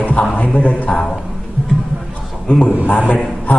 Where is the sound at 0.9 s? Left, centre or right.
Centre.